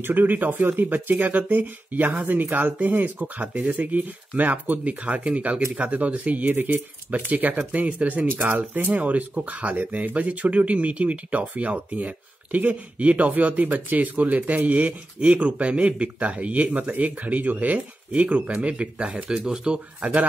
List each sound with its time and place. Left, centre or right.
0.0 s speech: right
8.3 s speech: right
9.0 s speech: right